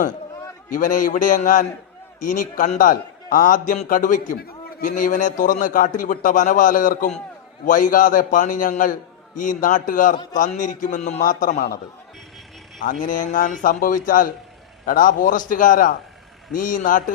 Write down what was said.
ഇവനെ ഇവിടെയെങ്ങാൻ ഇനി കണ്ടാൽ ആദ്യം കടുവയ്ക്കും പിന്നെ ഇവനെ തുറന്ന് കാട്ടിൽ വിട്ട വനപാലകർക്കും വൈകാതെ പണി ഞങ്ങൾ ഈ നാട്ടുകാർ തന്നിരിക്കുമെന്നും മാത്രമാണത്. അങ്ങനെ എങ്ങാൻ സംഭവിച്ചാൽ എടാ ഫോറസ്റ്റുകാരാ, നീ ഈ നാട്ടുകാർ.